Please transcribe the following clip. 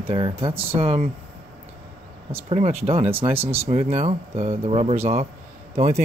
There, that's pretty much done. It's nice and smooth now. The rubber's off. The only thing